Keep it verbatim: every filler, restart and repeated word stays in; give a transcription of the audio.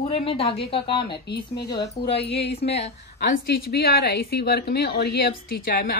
पूरे में धागे का काम है पीस में जो है पूरा। ये इसमें अनस्टिच भी आ रहा है इसी वर्क में, और ये अब स्टिच आया। मैं।